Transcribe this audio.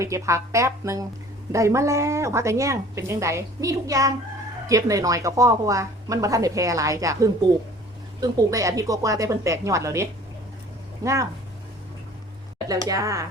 เก็บผักแป๊บหนึ่งได้มาแล้วผักกระแยงเป็นยังไงมีทุกอย่างเก็บหน่อยๆก็พอเพราะว่ามันบ่ทันได้แพร่หลายจ้ะเพิ่งปลูกได้อาทิตย์กว่าๆแต่เพิ่นแตกยอดแล้วเด้ งาม แล้วจ้า